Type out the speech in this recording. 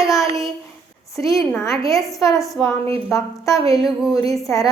Shri Nageswara Swamy Bhakta Veluguri.